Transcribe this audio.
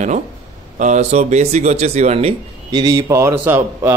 So basic వచ్చేసి ఇవ్వండి. ఇది పవర్.